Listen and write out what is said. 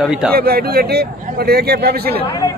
Kavitha. Advocate but AK family.